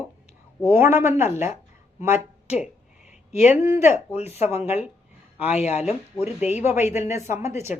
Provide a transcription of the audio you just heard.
ഓണമെന്നല്ല, മറ്റ് എന്ത് ഉത്സവങ്ങൾ ആയാലും ഒരു ദൈവ പൈതലിനെ സംബന്ധിച്ചിടത്തോളം.